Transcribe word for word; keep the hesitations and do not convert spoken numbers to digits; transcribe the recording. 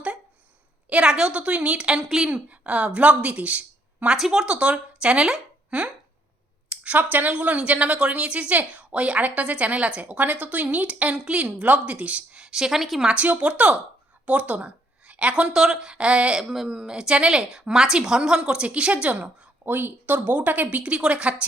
এর আগেও তো তুই neat and clean vlog দিতিস, মাছি পড়তো তোর চ্যানেলে? হুম, সব চ্যানেলগুলো নিজের নামে করে নিয়েছিস যে, ওই আরেকটা যে চ্যানেল আছে ওখানে তো তুই neat and clean vlog দিতিস, সেখানে কি মাছিও পড়তো? পড়তো না। এখন তোর চ্যানেলে মাছি ভন ভন করছে কিসের জন্য? ওই তোর বউটাকে বিক্রি করে খাচ্ছিস।